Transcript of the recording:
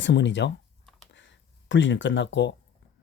서문이죠. 분리는 끝났고.